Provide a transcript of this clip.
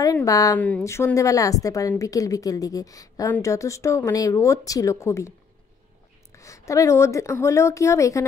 পারেন বা সন্ধেবেলা আসতে পারেন, বিকেল বিকেল দিকে, কারণ যথেষ্ট মানে রোদ ছিল খুবই। তবে রোদ হলেও কী হবে, এখানে।